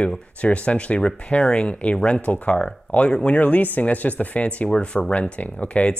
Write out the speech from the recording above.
So you're essentially repairing a rental car. When you're leasing, that's just a fancy word for renting, okay?